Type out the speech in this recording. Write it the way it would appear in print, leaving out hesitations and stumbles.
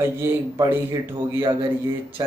ये एक बड़ी हिट होगी अगर ये चल।